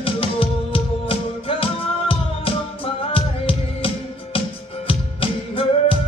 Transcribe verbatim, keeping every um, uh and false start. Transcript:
Lord God Almighty, the earth.